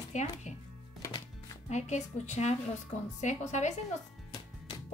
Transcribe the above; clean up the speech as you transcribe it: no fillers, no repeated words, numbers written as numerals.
Este ángel. Hay que escuchar los consejos. A veces nos